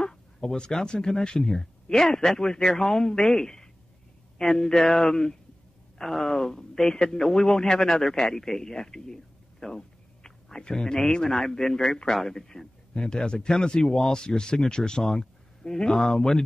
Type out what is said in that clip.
A Wisconsin connection here. Yes, that was their home base. And they said, no, we won't have another Patti Page after you. So I took the name, and I've been very proud of it since. Fantastic. Tennessee Waltz, your signature song. Mm-hmm. When did